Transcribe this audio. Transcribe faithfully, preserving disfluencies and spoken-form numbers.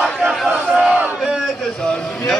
Et des